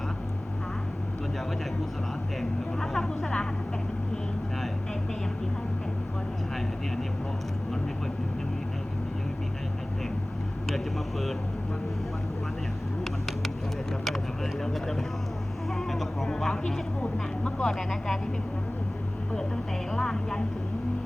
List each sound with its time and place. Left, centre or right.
2.4 s speech: centre
10.7 s speech: centre
14.6 s speech: centre
17.0 s speech: left
17.7 s speech: centre
19.9 s speech: centre